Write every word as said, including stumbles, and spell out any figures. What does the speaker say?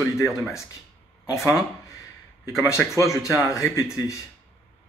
Solidaire de masques. Enfin, et comme à chaque fois, je tiens à répéter.